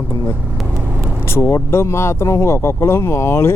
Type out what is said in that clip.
ఉంటుంది. చూడడం మాత్రం ఒక్కొక్కరు మామూలుగా.